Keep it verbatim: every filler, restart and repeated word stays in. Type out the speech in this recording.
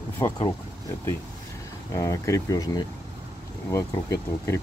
Вокруг этой э, крепежной, вокруг этого крепежа.